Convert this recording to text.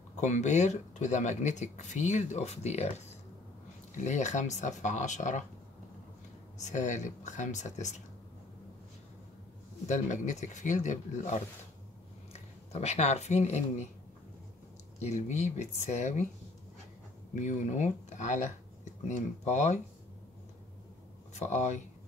Compare to the magnetic field of the earth اللي هي 5 في 10 سالب 5 تسلا. ده ال magnetic field للأرض. طب إحنا عارفين ان ال B بتساوي mu naught على 2 pi في I.